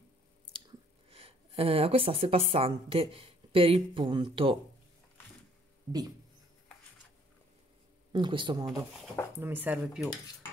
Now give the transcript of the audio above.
A quest'asse passante per il punto B. In questo modo non mi serve più.